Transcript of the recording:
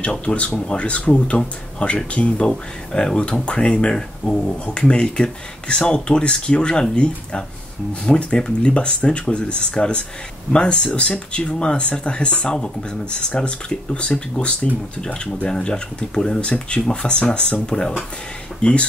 De autores como Roger Scruton, Roger Kimball, Wilton Kramer, o Rookmaaker, que são autores que eu já li há muito tempo, li bastante coisa desses caras, mas eu sempre tive uma certa ressalva com o pensamento desses caras, porque eu sempre gostei muito de arte moderna, de arte contemporânea, eu sempre tive uma fascinação por ela. E isso